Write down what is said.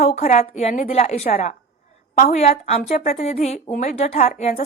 भाऊ खरात यांनी दिला इशारा. पाहुयात आमचे प्रतिनिधी उमेश जठार यांचा.